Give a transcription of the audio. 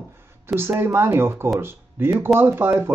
To save money, of course. Do you qualify for